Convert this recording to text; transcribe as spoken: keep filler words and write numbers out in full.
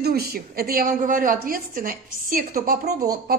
Ведущих. Это я вам говорю ответственно. Все, кто попробовал,